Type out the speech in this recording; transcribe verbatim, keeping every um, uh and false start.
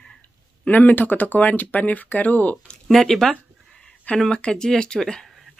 Namni tokko tokko waan jibbaniif garuu na dhiba. Kanuma akka jii jechuudha.